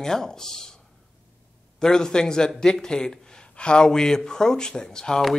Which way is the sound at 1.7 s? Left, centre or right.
Centre.